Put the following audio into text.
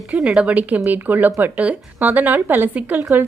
நடவடிக்கை மேற்கொள்ளப்பட்டு அதனால் பல சிக்கல்கள்